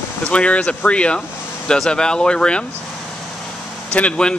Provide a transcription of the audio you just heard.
This one here is a pre-owned, does have alloy rims, tinted windows.